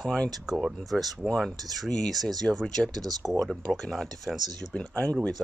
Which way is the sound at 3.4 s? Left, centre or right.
Centre.